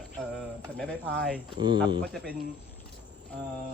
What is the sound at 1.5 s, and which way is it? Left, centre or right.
Speech, centre.